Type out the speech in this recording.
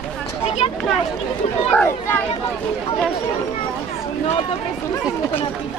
No, dobre, som si to napísala.